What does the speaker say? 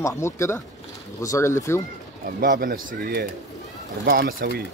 محمود كده الغزار اللي فيهم. أربعة بنفسجيات، أربعة مساوية.